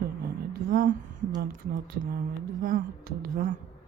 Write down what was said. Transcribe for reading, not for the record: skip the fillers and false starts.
Tu mamy dwa, banknoty mamy dwa, tu dwa.